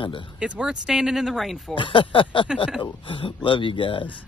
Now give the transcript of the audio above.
It's worth standing in the rain for. Love you guys.